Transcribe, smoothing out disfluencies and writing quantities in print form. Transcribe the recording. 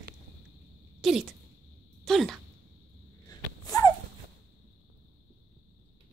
Get it. Ta den då.